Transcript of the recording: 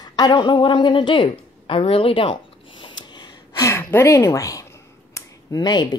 I don't know what I'm going to do. I really don't. But anyway, maybe.